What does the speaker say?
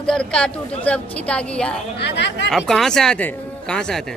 उधर काट उट सब छीटा गया। आप कहाँ से आए थे? कहाँ से आए थे?